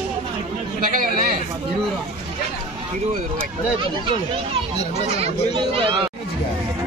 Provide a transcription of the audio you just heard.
தக்காளி எவ்வளோண்ணே? 20 ரூபா. 20 ரூபாய்.